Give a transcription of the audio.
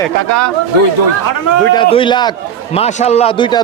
কাকা? দুইটা 2 লাখ। মাশাল্লাহ, দুইটা।